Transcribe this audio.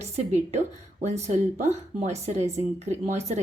ಬಿಟ್ಟು ಒಂದು ಸ್ವಲ್ಪ ಮಾಯ್ಶ್ಚರೈಸರ್.